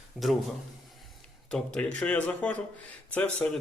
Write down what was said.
Друга. Тобто, якщо я заходжу, це все.